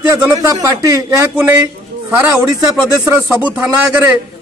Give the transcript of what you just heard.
ଜନତା party ଏହାକୁ ନେଇ ସାରା ଓଡ଼ିଶା ପ୍ରଦେଶର ସବୁ ଥାନା ଆଗରେ।